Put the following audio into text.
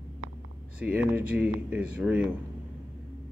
See, energy is real.